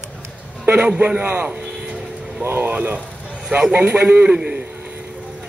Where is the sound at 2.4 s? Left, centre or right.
Right.